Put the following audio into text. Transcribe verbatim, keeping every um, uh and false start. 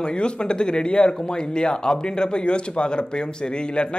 நம்ம யூஸ் பண்ணுறதுக்கு ரெடியாக இருக்குமா இல்லையா அப்படின்றப்ப யோசிச்சு பார்க்குறப்பையும் சரி, இல்லாட்டினா.